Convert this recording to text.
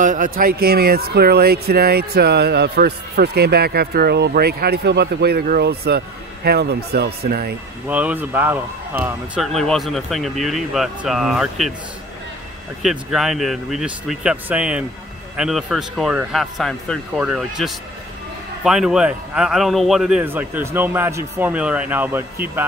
A tight game against Clearlake tonight. First game back after a little break. How do you feel about the way the girls handled themselves tonight? Well, it was a battle. It certainly wasn't a thing of beauty, but our kids grinded. We kept saying, end of the first quarter, halftime, third quarter, like just find a way. I don't know what it is. Like there's no magic formula right now, but keep